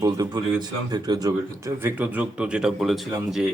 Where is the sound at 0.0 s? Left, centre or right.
Centre.